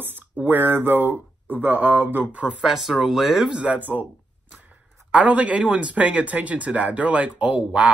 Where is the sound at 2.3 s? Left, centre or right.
Right.